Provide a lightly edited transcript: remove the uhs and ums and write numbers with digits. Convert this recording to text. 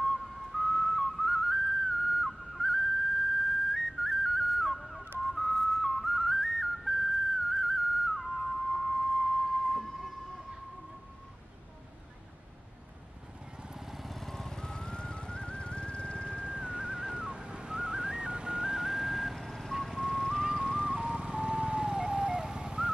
(no speech)